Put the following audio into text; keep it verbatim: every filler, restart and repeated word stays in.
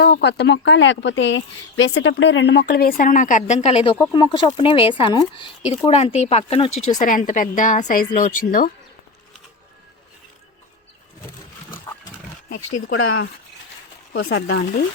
కొత్త మొక్క లేకపోతే వేసేటప్పుడే రెండు మొక్కలు వేసాను, నాకు అర్థం కాలేదు. ఒక్కొక్క మొక్క చొప్పునే వేసాను. ఇది కూడా అంతే, పక్కన వచ్చి చూసారా ఎంత పెద్ద సైజులో వచ్చిందో. నెక్స్ట్ ఇది కూడా కోసేద్దామండి.